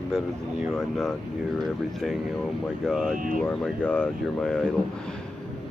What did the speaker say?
Better than you. I'm not. You're everything. Oh my God, you are my God. You're my idol.